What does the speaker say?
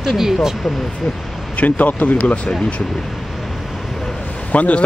108 metri. 108,6, vince lui. Quando è